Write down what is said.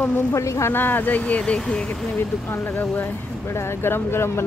मूंगफली खाना आ जाइए, देखिए कितने भी दुकान लगा हुआ है, बड़ा गरम गरम बना।